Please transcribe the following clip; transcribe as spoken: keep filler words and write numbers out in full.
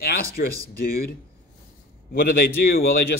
Asterisk dude. What do they do? Well, they just